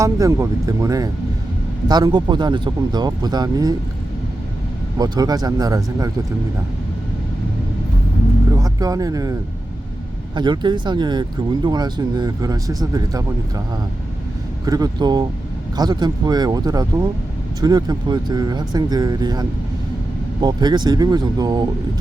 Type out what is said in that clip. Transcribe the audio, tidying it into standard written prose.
포함된 거기 때문에 다른 곳보다는 조금 더 부담이 뭐 덜 가지 않나라는 생각이 또 듭니다. 그리고 학교 안에는 한 10개 이상의 그 운동을 할 수 있는 그런 시설들이 있다 보니까, 그리고 또 가족 캠프에 오더라도 주니어 캠프들 학생들이 한 뭐 100에서 200명 정도.